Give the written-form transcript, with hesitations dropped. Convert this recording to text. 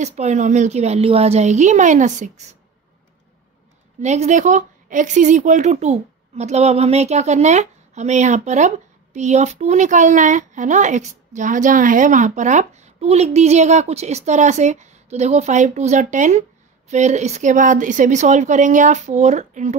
इस पॉलिनोमियल की वैल्यू आ जाएगी -6। नेक्स्ट देखो x is equal to 2, मतलब अब हमें क्या करना है, हमें यहाँ पर अब p of 2 निकालना है, है ना। x जहाँ जहाँ है वहाँ पर आप 2 लिख दीजिएगा कुछ इस तरह से। तो देखो 5 2 ज़ा 10, फिर इसके बाद इसे भी सॉल्व करेंगे आप, 4 ×